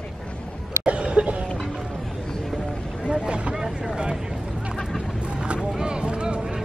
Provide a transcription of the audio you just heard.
No, thank you. That's all right.